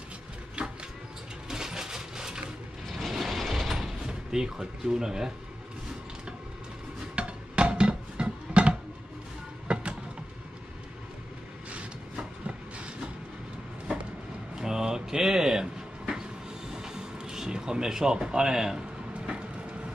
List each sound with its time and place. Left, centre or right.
0.6 s music: right
1.5 s a sound: centre
2.9 s mechanisms: centre
4.1 s speech: centre
7.2 s music: right
9.7 s vehicle: right
14.5 s a sound: centre
18.8 s vehicle: right